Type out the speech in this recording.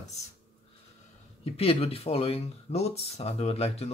He paid with the following notes, and I would like to